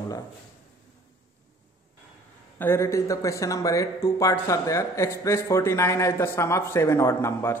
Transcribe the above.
Here it is the question number 8. Two parts are there. Express 49 as the sum of 7 odd numbers.